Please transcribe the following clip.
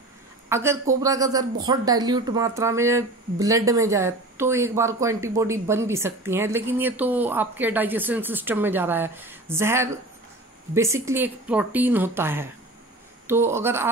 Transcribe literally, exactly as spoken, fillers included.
अगर कोबरा का जहर बहुत डाइल्यूट मात्रा में ब्लड में जाए तो एक बार को एंटीबॉडी बन भी सकती हैं, लेकिन ये तो आपके डाइजेशन सिस्टम में जा रहा है। जहर बेसिकली एक प्रोटीन होता है, तो अगर आप।